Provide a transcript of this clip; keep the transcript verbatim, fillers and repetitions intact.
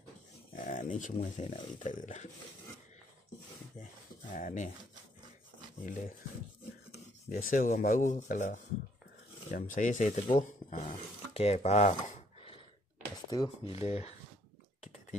Ha, ni cuma saya nak beritahu lah. Okay. Ha, ni bila biasa orang baru kalau macam saya, saya tegur. Ha, okey, faham. Lepas tu bila kita